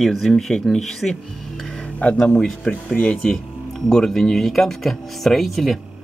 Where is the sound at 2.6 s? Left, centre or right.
Left.